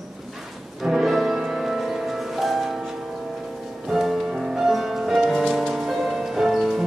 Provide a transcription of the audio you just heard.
(no speech)